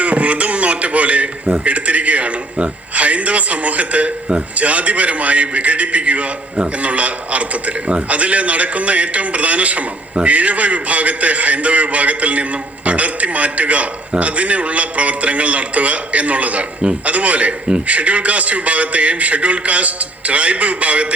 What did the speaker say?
വ്രതം നോറ്റ പോലെ എടുത്തിരിക്കുകയാണ് ഹൈന്ദവ സമൂഹത്തെ ജാതിപരമായി വിഘടിപ്പിക്കുക എന്നുള്ള അർത്ഥത്തിൽ. അതിൽ നടക്കുന്ന ഏറ്റവും പ്രധാന ശ്രമം ഈഴവ വിഭാഗത്തെ ഹൈന്ദവ വിഭാഗത്തിൽ നിന്നും അടർത്തി മാറ്റുക, അതിനുള്ള പ്രവർത്തനങ്ങൾ നടത്തുക എന്നുള്ളതാണ്. അതുപോലെ schedule caste വിഭാഗത്തെയും schedule caste tribe വിഭാഗത്തെയും.